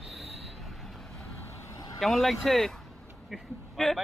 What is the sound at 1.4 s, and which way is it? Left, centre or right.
Vehicle, left.